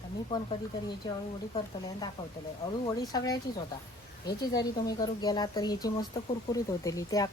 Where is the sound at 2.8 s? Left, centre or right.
Centre.